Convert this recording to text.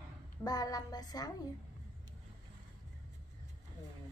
35 36 vậy. Ừ.